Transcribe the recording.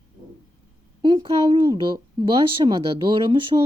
Un kavruldu. Bu aşamada doğramış